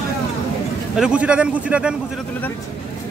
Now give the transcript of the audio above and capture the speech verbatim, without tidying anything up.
আচ্ছা গুছিটা দেন, গুছিটা দেন, গুছিটা তুলে দেন।